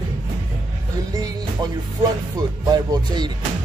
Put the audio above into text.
You lean on your front foot by rotating.